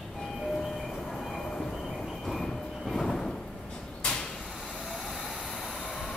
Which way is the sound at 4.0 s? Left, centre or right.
Centre.